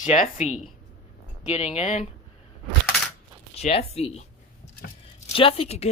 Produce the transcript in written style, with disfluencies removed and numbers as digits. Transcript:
Jeffy getting in. Jeffy could get.